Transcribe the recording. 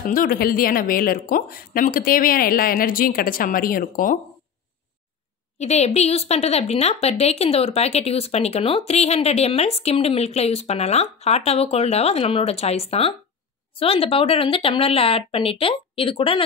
வந்து ஒரு ஹெல்த்தியான வேலை இருக்கும். நமக்கு தேவையான எல்லா எனர்ஜியும் கிடைச்ச மாதிரியும் இருக்கும். இதை எப்படி யூஸ் பண்ணுறது அப்படின்னா, பெர் டேக்கு இந்த ஒரு பேக்கெட் யூஸ் பண்ணிக்கணும். 300 ml skimmed மில்கில் use பண்ணலாம். ஹாட்டாவோ கோல்டாவோ அது நம்மளோட சாய்ஸ் தான். ஸோ அந்த பவுடர் வந்து டம்ளரில் ஆட் பண்ணிவிட்டு இது கூட நான்